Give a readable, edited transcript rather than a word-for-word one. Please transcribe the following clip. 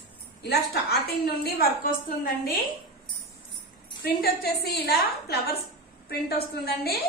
ఇలా స్టార్టింగ్ నుండి వర్క్ వస్తుందండి. ప్రింట్ వచ్చేసి ఇలా ఫ్లవర్స్ ప్రింట్ వస్తుందండి.